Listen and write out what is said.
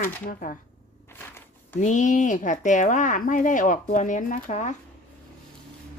นะคะ นี่ค่ะ แต่ว่าไม่ได้ออกตัวเน้นนะคะ